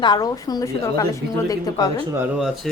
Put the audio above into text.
আরো সুন্দর সুন্দর কালেকশনগুলো দেখতে পাবেন। আরো আছে।